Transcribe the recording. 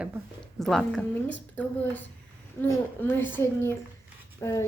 Златка. Мені сподобалось. Ну, ми сьогодні.